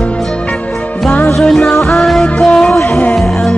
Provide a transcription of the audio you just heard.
Và rồi nào ai có hẹn.